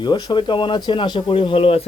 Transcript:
সবাই কেমন আছেন? আশা করি ভালো আছেন।